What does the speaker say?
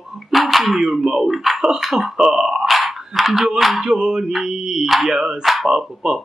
Open your mouth. Ha ha ha. Johnny, Johnny, yes, Papa, Papa.